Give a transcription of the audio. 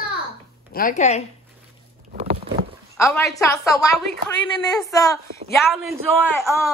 Okay. All right, y'all. So while we cleaning this up, y'all enjoy.